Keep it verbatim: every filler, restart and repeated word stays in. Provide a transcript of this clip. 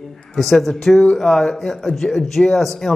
He said the two uh, G S M.